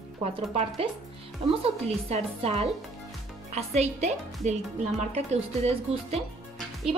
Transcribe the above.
Cuatro partes. Vamos a utilizar sal, aceite de la marca que ustedes gusten y